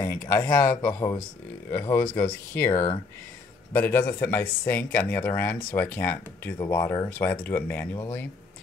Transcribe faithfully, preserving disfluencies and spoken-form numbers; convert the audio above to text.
I have a hose, a hose goes here, but it doesn't fit my sink on the other end, so I can't do the water, so I have to do it manually.